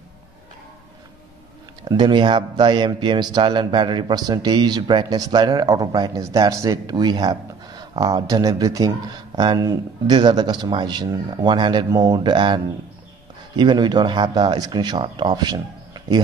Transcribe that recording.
And then we have the AMPM style and battery percentage, brightness slider, auto brightness. That's it. We have done everything. And these are the customization, one-handed mode, and even we don't have the screenshot option. You